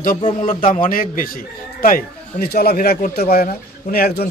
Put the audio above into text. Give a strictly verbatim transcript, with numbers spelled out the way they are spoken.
দ্রব্যমূল্যের দাম অনেক বেশি, তাই উনি চলাফেরা করতে পারে না। উনি একজন।